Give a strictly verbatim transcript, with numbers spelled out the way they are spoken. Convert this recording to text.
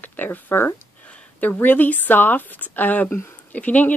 Their fur. They're really soft. Um, if you didn't get